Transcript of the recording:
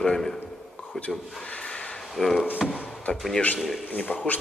Храме, хоть он так внешне не похож.